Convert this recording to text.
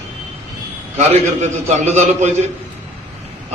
कार्यकर्त्याचं चांगलं झालं पाहिजे.